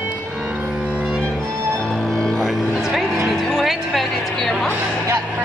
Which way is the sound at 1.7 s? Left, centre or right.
Centre.